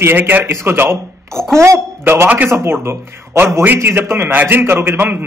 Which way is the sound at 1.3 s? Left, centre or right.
Centre.